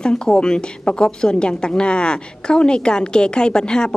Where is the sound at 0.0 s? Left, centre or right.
Left.